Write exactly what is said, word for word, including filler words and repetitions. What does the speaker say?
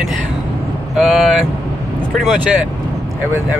Uh, that's pretty much it. I was, I